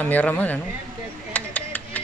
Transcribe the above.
Cameraman, ano?